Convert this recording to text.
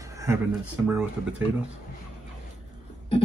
Having it simmer with the potatoes.